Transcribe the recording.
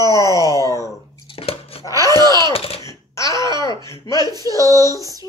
Oh, my face.